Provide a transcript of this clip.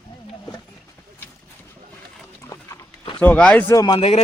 So guys, మన దగ్గర.